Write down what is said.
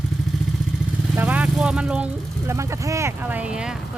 แต่ว่ากลัวมันลงแล้วมันกระแทกอะไรเงี้ย